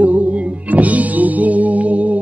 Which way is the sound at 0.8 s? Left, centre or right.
Right.